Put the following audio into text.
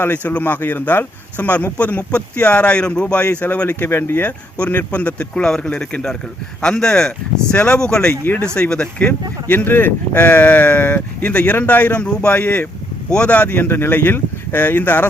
செல்லுமாக இருந்தால் சுமார் 30-36,000 ரூபாயை செலவழிக்க வேண்டிய ஒரு நிர்பந்தத்திற்குள் அவர்கள் இருக்கின்றார்கள். அந்த செலவுகளை ஈடு செய்வதற்கு இன்று இந்த 2000 ரூபாயே போதாது என்ற நிலையில் இந்த